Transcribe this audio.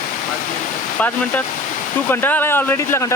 5 मिनिटात. तू कंटाळा आलाय ऑलरेडी, तुला कंटाळा.